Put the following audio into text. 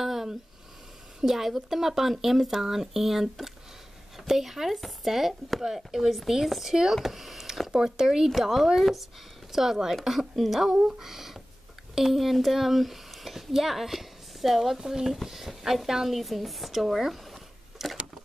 Yeah, I looked them up on Amazon and they had a set, but it was these two for $30. So I was like, no. And yeah, so luckily I found these in store.